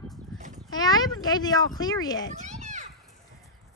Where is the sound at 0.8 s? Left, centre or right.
Centre.